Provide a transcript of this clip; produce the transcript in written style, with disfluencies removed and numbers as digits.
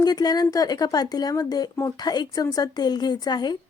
घेतल्यानंतर एका पातेल्यामध्ये मोठा 1 चमचा तेल घ्यायचं आहे.